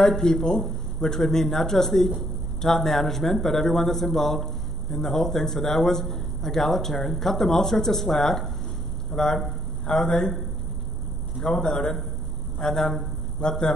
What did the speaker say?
Right people, which would mean not just the top management, but everyone that's involved in the whole thing. So that was egalitarian. Cut them all sorts of slack about how they go about it, and then let them.